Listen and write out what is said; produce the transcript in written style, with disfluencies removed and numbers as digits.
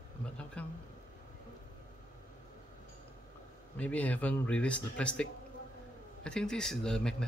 But how come? Maybe I haven't released the plastic. I think this is the magnet.